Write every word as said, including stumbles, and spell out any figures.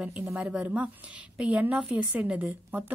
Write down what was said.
இந்த மாதிரி வருமா? இப்போ என் ஆஃப் எஸ் என்னது? மொத்தம்.